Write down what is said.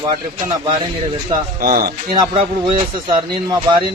Water ఇస్తా, నా భార్యని ఈడ పెడతా. నేను అప్పుడప్పుడు పోయేస్తా సార్. నేను మా భార్య.